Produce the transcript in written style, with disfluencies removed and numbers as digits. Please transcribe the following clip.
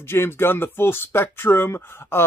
James Gunn, the full spectrum.